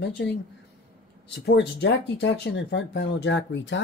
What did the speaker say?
Mentioning. Supports jack detection and front panel jack